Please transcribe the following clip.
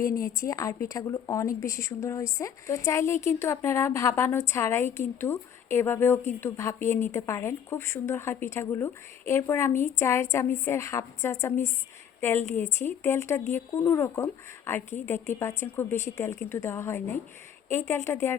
নিয়েছি আর পিঠাগুলো অনেক বেশি সুন্দর হয়েছে। তো চাইলেই কিন্তু আপনারা ভাপানো ছাড়াই কিন্তু এভাবেও কিন্তু ভাপিয়ে নিতে পারেন, খুব সুন্দর হয় পিঠাগুলো। এরপর আমি চায়ের চামচের হাফ চা চামচ তেল দিয়েছি। তেলটা দিয়ে কোনো রকম আর কি দেখতেই পাচ্ছেন খুব বেশি তেল কিন্তু দেওয়া হয় নাই। এই তেলটা দেওয়ার